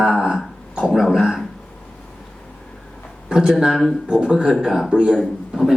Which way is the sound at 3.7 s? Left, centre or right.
Centre.